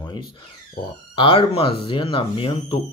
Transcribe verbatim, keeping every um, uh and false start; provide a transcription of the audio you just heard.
Ó, armazenamento.